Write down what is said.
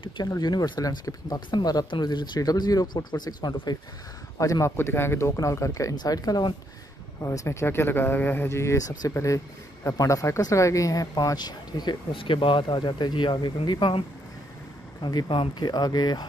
YouTube channel universal landscaping Pakistan. हमारा राब्ता 0300446125। आज हम आपको दिखाएंगे 2 कनाल करके इनसाइड का लॉन और इसमें क्या क्या लगाया गया है जी। ये सबसे पहले पांडा फाइकस लगाए गए हैं 5, ठीक है। उसके बाद आ जाते हैं जी आगे कंगी पाम, कंगी पाम के आगे।